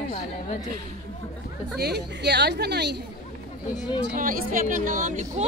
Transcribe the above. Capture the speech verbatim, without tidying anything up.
ये ये आज बनाई है। हाँ, इस पे अपना नाम लिखो।